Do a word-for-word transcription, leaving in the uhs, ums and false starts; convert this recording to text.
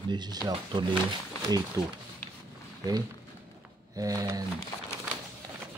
This is actually A two. Okay, and